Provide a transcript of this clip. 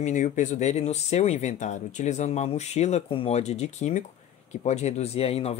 Diminuir o peso dele no seu inventário, utilizando uma mochila com mod de químico, que pode reduzir aí em